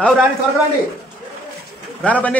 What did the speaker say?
రాని, త్వరగా రండి. రారా బన్నీ.